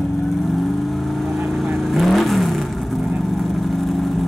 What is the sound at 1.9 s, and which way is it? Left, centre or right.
Vehicle, centre.